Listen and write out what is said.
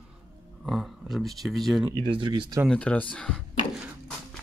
O, żebyście widzieli, idę z drugiej strony teraz.